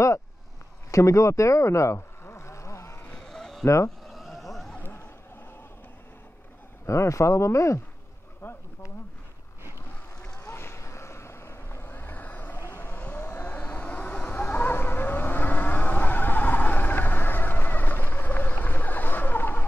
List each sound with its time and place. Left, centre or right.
0.9 s vehicle: left
3.2 s sheep: centre
3.6 s speech: left
4.1 s a sound: centre
6.9 s speech: left
8.4 s bee: left
10.4 s vehicle: left
13.2 s a sound: left